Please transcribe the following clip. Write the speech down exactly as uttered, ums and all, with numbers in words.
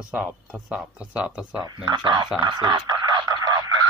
ดสอบ ทดสอบ ทดสอบ ทดสอบ หนึ่ง สอง สาม สี่